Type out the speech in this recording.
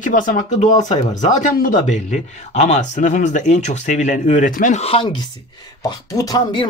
İki basamaklı doğal sayı var. Zaten bu da belli. Ama sınıfımızda en çok sevilen öğretmen hangisi? Bak bu tam bir